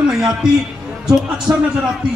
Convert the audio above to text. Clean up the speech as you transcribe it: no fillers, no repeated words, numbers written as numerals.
नहीं आती, जो अक्सर नजर आती।